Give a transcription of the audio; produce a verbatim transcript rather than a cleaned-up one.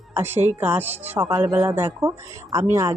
আর সেই কাজ সকালবেলা দেখো আমি আগে।